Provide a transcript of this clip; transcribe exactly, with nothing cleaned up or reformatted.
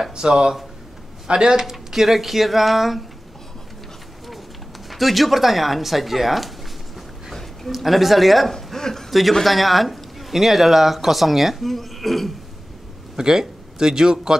So, ada kira-kira tujuh pertanyaan saja. Anda bisa lihat tujuh pertanyaan. Ini adalah kosongnya. Oke, tujuh kotak.